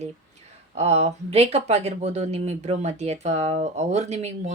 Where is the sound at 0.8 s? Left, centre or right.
Right.